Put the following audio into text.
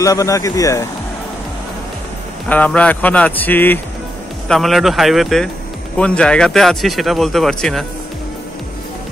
बना के दिया है। আর আমরা এখন আছি তামিলনাড়ু হাইওয়েতে, কোন জায়গাতে আছি সেটা বলতে পারছি না।